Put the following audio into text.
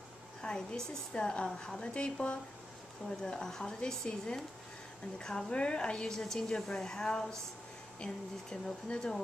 Hi, this is the holiday book for the holiday season. On the cover, I use a gingerbread house, and you can open the door.